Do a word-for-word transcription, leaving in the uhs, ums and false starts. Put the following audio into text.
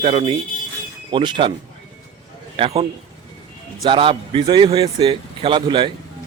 বিতরণী অনুষ্ঠান। এখন যারা বিজয়ী হয়েছে খেলাধুলায়।